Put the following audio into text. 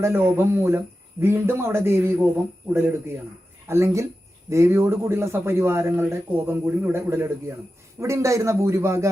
ലോഭം മൂലം വീണ്ടും അവിടെ ദേവീ കോപം ഉടലെടുക്കുകയാണ്. അല്ലെങ്കിൽ ദേവിയോട് കൂടിയുള്ള സപരിവാരങ്ങളുടെ കോപം കൂടി ഇവിടെ ഉടലെടുക്കുകയാണ്. ഇവിടെ ഉണ്ടായിരുന്ന ഭൂരിഭാഗം